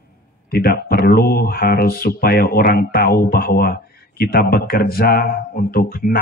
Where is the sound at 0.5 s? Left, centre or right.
Left.